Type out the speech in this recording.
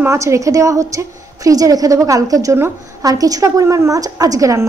মাছ রেখে দেওয়া হচ্ছে, ফ্রিজে রেখে দেবো কালকের জন্য, আর কিছুটা পরিমাণ মাছ আজকে রান্না।